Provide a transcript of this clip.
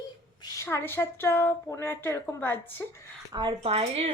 7:30 7:45 এরকম বাজছে। আর বাইরের